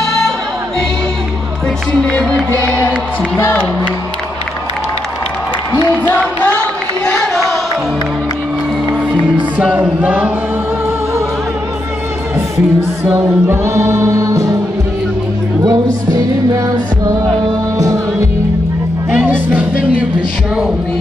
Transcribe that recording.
Me, but you never get to know me. You don't know me at all. I feel so lonely. I feel so lonely. The world is spinning round slowly, and there's nothing you can show me.